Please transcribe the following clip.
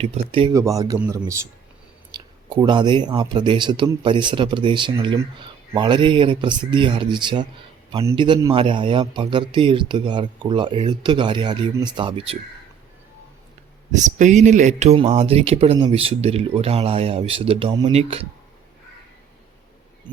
ഒരു പ്രത്യേക ഭാഗം നിർമ്മിച്ചു. കൂടാതെ ആ പ്രദേശത്തും പരിസര പ്രദേശങ്ങളിലും വളരെയേറെ പ്രസിദ്ധിയാർജിച്ച പണ്ഡിതന്മാരായ പകർത്തിയെഴുത്തുകാർക്കുള്ള എഴുത്ത് കാര്യാലയവും സ്ഥാപിച്ചു. സ്പെയിനിൽ ഏറ്റവും ആദരിക്കപ്പെടുന്ന വിശുദ്ധരിൽ ഒരാളായ വിശുദ്ധ ഡൊമിനിക്.